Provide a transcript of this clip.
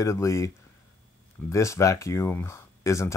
Admittedly, this vacuum isn't